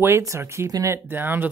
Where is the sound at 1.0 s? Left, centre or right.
Right.